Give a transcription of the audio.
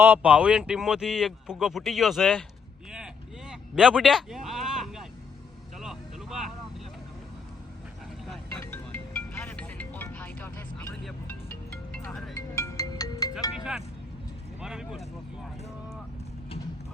ભાઉ એની ટીમમાંથી એક ફુગ્ગો ફૂટી ગયો છે. બે ફૂટ્યા. ચલો ચલો બા. ચલ કિશન.